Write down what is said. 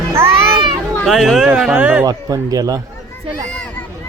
मग काय पांढरा वाघ पण गेला.